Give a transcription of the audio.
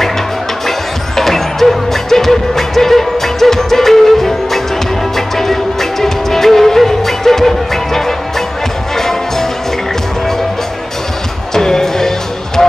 เจอ